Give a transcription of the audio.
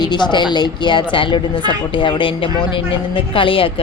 Video ഇഷ്ടമായി like ചെയ്യുക, ചാനലോട് നിന്ന് സപ്പോർട്ട് ചെയ്യുക. അവിടെ എന്റെ മോൻ എന്നെ നിന്ന് കളിയാക്കുക.